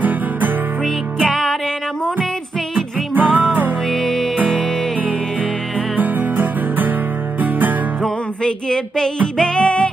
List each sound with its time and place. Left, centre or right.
1.2 s music: centre
3.2 s music: right
4.0 s music: centre
5.9 s music: right
8.0 s music: centre